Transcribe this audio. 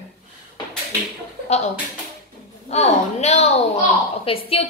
Uh-oh. Oh no. Okay, still.